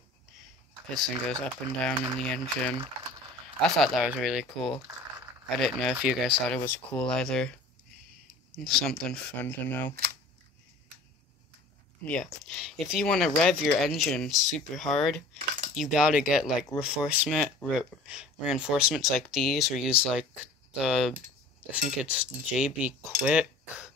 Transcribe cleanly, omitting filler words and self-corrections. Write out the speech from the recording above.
Piston goes up and down in the engine. I thought that was really cool. I didn't know if you guys thought it was cool either. It's something fun to know. Yeah. If you want to rev your engine super hard, you gotta get like reinforcements like these, or use like the, I think it's JB Quick.